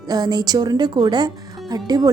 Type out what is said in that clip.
നെയ്ച്ചോറിന്റെ കൂടെ അടിപൊളി.